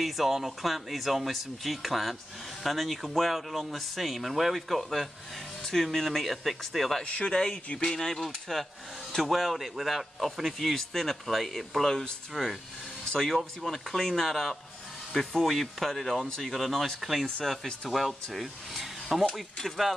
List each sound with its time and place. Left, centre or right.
0.0 s speech: centre
7.1 s speech: left
7.3 s speech: centre
13.1 s speech: centre